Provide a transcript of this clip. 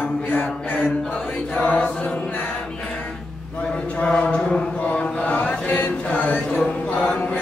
Việc đền tội cho xứng. Amen. Lạy Cha chúng con ở trên trời, chúng con.